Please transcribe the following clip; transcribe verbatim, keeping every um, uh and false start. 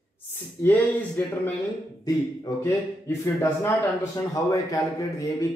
A is determining D. Okay, if you does not understand how I calculate the A B.